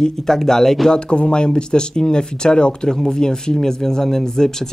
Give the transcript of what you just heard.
i tak dalej. Dodatkowo mają być też inne feature'y, o których mówiłem w filmie związanym z